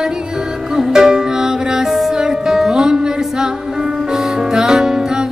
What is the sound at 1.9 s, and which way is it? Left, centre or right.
Music, centre.